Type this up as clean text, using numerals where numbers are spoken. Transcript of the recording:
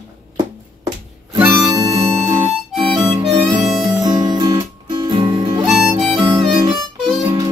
(no speech)